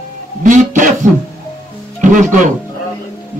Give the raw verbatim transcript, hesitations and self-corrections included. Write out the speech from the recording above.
Be careful. Praise God.